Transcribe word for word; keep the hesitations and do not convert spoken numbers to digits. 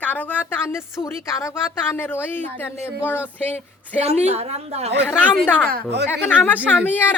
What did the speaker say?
কারো গাতে আনে ছুরি, কারো গাতে আনে ওই বড় শ্রেণী রামদা। এখন আমার স্বামী আর।